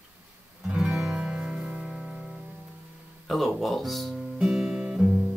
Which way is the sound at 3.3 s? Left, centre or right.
Centre.